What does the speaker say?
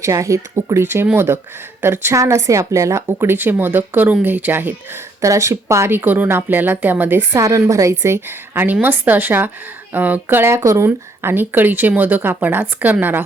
आहेत उकडीचे मोदक. तर छान असे आपल्याला उकडीचे मोदक करून घ्यायचे आहेत. तर अशी पारी करून आपल्याला त्यामध्ये सारण भरायचे आणि मस्त अशा कळ्या करून आणि कळीचे मोदक आपण आज करणार आहोत.